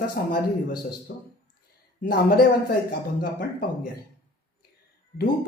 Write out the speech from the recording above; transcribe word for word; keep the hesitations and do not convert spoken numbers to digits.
समाधी दिवस असतो. नामदेवांचा एक अभंग आपण पाहूया. धूप.